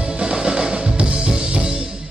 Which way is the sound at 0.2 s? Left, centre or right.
Right.